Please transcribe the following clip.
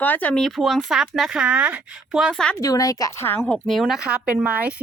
ก็จะมีพวงซับนะคะ พวงซับอยู่ในกระถาง 6 นิ้วนะคะ เป็นไม้